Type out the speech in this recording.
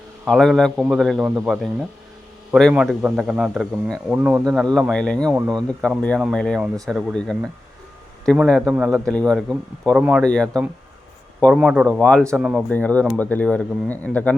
அழகில் கொம்புதலையில் வந்து பார்த்திங்கன்னா ஒரே மாட்டுக்கு பிறந்த கண்ணாட்டு இருக்குங்க. ஒன்று வந்து நல்ல மயிலைங்க, ஒன்று வந்து கரம்பையான மயிலையாக வந்து சேரக்கூடிய கன்று. திமிழ் ஏத்தம் நல்லா தெளிவாக இருக்கும். புறமாடு ஏத்தம், புறமாட்டோட வால் சன்னம் அப்படிங்கிறது ரொம்ப தெளிவாக இருக்குங்க. இந்த கன்று.